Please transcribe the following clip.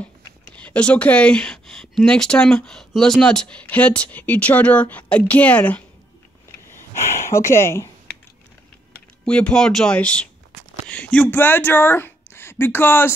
It's okay. Next time, let's not hit each other again. Okay. We apologize. You better, because.